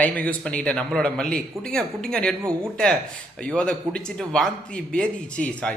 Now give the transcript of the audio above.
டைமை யூஸ் பண்ணிக்கிட்ட நம்மளோட மல்லி குடிங்க குடிங்க எடுத்து ஊட்ட, ஐயோ அதை குடிச்சிட்டு வாந்தி பேதி, சாரி.